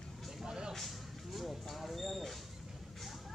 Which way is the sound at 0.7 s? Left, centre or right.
Centre.